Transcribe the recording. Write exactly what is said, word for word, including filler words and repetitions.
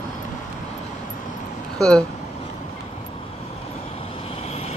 Huh.